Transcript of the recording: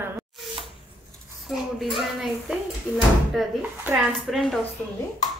So design అయితే ఇలా ఉంటుంది, ట్రాన్స్పరెంట్ వస్తుంది.